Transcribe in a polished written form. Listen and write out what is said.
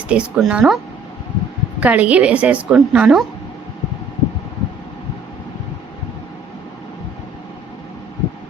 తీసుకున్నాను, కడిగి వేసేసుకుంటున్నాను.